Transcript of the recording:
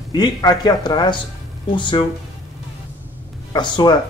E aqui atrás a sua